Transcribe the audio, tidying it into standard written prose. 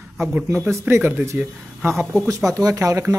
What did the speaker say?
आप घुटनों पर स्प्रे कर दीजिए। हाँ, आपको कुछ बातों का ख्याल रखना।